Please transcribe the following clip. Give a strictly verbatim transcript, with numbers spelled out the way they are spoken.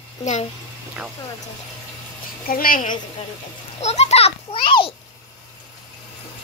No. No. Because my hands are going to get. Look at that plate!